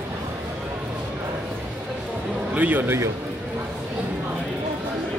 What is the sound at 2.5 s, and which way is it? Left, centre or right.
Speech, right.